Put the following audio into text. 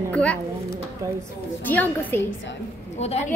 Geography.